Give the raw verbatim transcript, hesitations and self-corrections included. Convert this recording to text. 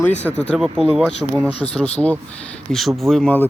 Листя, то треба поливати, щоб воно щось росло і щоб ви мали.